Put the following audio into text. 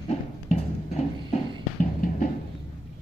(no speech)